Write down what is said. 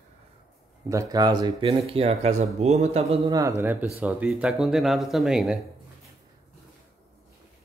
Da casa. E pena que a casa boa, mas tá abandonada, né, pessoal? E tá condenada também, né?